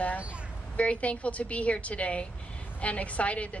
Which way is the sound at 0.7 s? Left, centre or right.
Left.